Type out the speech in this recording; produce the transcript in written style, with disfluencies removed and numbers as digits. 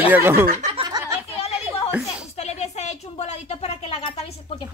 Es que yo le digo a José, usted le hubiese hecho un voladito para que la gata viese, porque